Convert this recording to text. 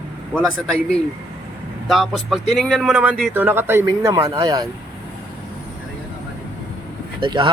Wala sa timing. Tapos pag tiningnan mo naman dito, naka-timing naman, ayan. Teka ha.